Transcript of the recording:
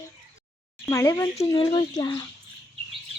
ಮಳೆ ಬಂತು, ಎಲ್ಗೋಯ್ತ್ಯಾ?